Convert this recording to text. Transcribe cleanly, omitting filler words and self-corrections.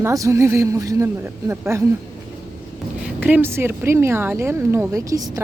Назву не вимовлю, напевно. Крем-сир преміалі, новий якийсь.